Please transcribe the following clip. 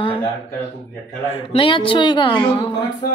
नहीं, अच्छो ही काम।